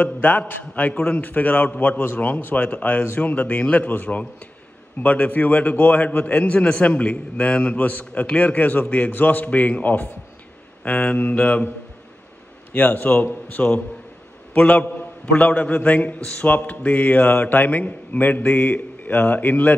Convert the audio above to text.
That I couldn't figure out what was wrong, so I assumed that the inlet was wrong. But if you were to go ahead with engine assembly, then it was a clear case of the exhaust being off. And yeah, so pulled out everything, swapped the timing, made the inlet.